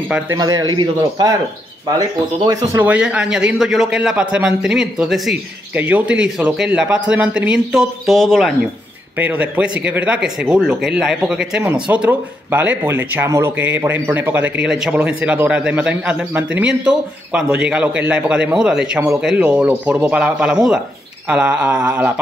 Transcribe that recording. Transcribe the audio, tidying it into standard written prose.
Para el tema del alivio de los pájaros, ¿vale? Pues todo eso se lo voy añadiendo yo lo que es la pasta de mantenimiento. Es decir, que yo utilizo lo que es la pasta de mantenimiento todo el año. Pero después sí que es verdad que según lo que es la época que estemos nosotros, ¿vale? Pues le echamos lo que es, por ejemplo, en época de cría le echamos los enceladores de mantenimiento. Cuando llega lo que es la época de muda, le echamos lo que es los polvos para la muda, a la